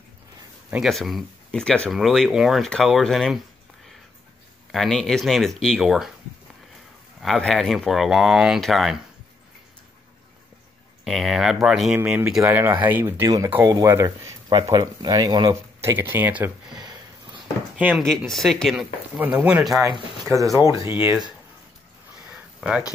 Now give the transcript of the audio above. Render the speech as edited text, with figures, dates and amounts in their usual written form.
He's got some really orange colors in him. His name is Igor. I've had him for a long time. And I brought him in because I don't know how he would do in the cold weather. If I put him, I didn't want to take a chance of him getting sick in the wintertime because as old as he is. But I